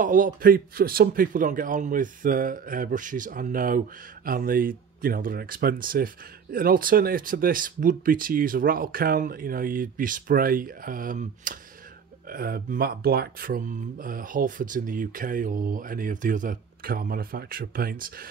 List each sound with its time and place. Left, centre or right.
0.0 s a man's voice: right